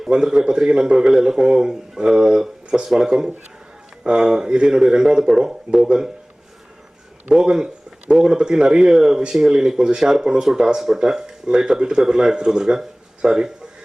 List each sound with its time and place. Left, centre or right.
0.1 s speech: centre
7.3 s speech: centre